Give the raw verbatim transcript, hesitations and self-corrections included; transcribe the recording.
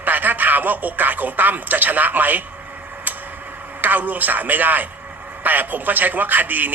แต่ถ้าถามว่าโอกาสของตั้มจะชนะไหม ก้าวล่วงศาลไม่ได้ แต่ผมก็ใช้คำว่าคดี